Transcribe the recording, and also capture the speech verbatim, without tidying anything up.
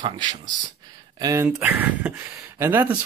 Functions. And and that is